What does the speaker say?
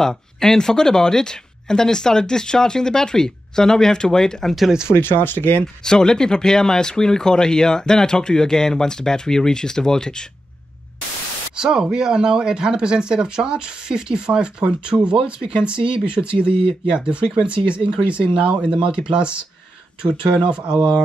And forgot about it. And then it started discharging the battery. So now we have to wait until it's fully charged again. So let me prepare my screen recorder here. Then I talk to you again once the battery reaches the voltage. So we are now at 100% state of charge, 55.2 volts we can see. We should see the frequency is increasing now in the MultiPlus to turn off our